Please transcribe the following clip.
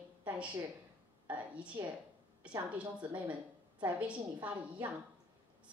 但是，一切像弟兄姊妹们在微信里发的一样。